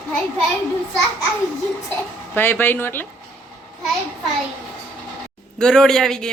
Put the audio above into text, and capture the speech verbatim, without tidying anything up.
ભાઈ ભાઈ નું શાક આવી ગયું છે. ભાઈ ભાઈનું એટલે? ભાઈ ભાઈ. ગરોળી આવી ગઈ.